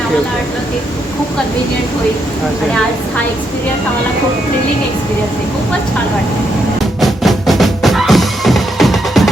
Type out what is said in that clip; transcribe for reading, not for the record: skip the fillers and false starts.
आम्हाला वाटलं की खूप कन्व्हिनियंट होईल आणि आज हा एक्सपिरियन्स आम्हाला खूप थ्रिलिंग एक्सपिरियन्स आहे, खूपच छान वाटलं.